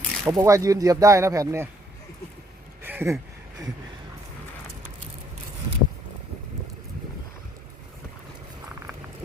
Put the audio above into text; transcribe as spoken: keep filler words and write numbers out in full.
เขาบอกว่ายืนเหยียบได้นะแผ่นเนี่ย